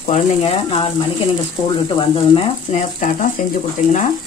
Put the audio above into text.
குழந்தைங்க 4 மணிக்கு நீங்கள் ஸ்கூல் விட்டு வந்ததுமே ஸ்நாக்ஸ் காட்டம் செஞ்சு கொடுத்தீங்கன்னா.